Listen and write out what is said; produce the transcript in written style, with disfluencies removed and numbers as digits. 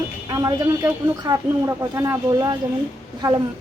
আমার যেমন কেউ কোনো খারাপ নোংরা কথা না বলা, যেমন ভালো।